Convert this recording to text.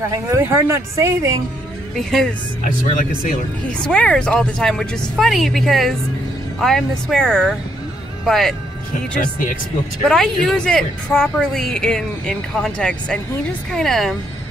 Trying really hard not to say anything because I swear like a sailor. He swears all the time, which is funny because I'm the swearer, but he just... But I use it properly in context, and he just kind of...